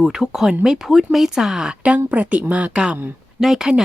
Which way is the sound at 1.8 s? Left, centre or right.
Right.